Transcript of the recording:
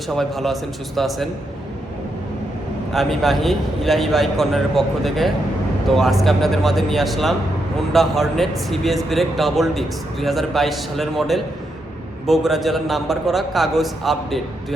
সবাই ভালো আছেন, সুস্থ আছেন। আমি মাহি, ইলাহি বাইক কর্নারের পক্ষ থেকে। তো আজকে আপনাদের মাঝে নিয়ে আসলাম Honda Hornet CBS brake double disc, 2022 সালের মডেল, বগুড়া জেলার নাম্বার করা, কাগজ আপডেট।